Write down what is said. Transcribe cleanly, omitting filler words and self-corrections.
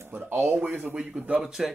But always a way you can double check.